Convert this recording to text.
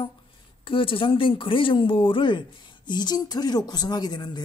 그 저장된 거래 정보를 이진 트리로 구성하게 되는데요.